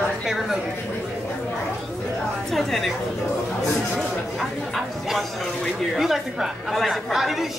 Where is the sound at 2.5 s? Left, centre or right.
Centre.